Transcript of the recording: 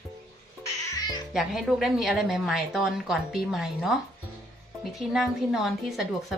อยากให้ลูกได้มีอะไรใหม่ ๆ ตอนก่อนปีใหม่เนาะ มีที่นั่งที่นอนที่สะดวกส